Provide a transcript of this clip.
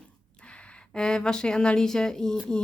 Waszej analizie i